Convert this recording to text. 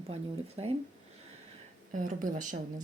Компанії Oriflame. Робила ще одне.